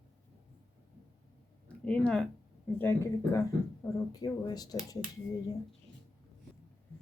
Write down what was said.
І на декілька років вистачить її.